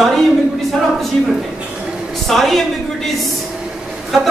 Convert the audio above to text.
सारी ambiguity, sir आप तशरीफ रखें, सारी एम्बिग्विटीज।